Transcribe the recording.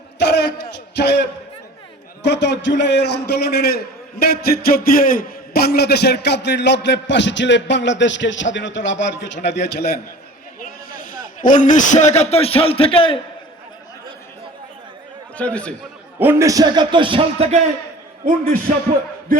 তারেক সাহেব গত জুলাইয়ের আন্দোলনের নেতৃত্ব দিয়ে বাংলাদেশের কান্দির লগ্নের পাশে ছিলে, বাংলাদেশকে স্বাধীনতার আবার ঘোষণা দিয়েছিলেন। 1971 সাল থেকে 1971 সাল থেকে।